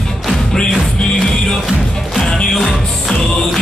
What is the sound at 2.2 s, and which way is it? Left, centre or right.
Music, centre.